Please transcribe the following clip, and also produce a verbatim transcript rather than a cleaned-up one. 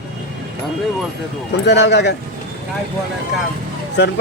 चांगले बोलते तू. तुमचं नाव काय काय? काय बोलाय काम. सरपंच.